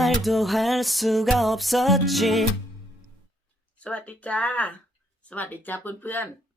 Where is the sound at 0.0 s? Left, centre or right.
Centre.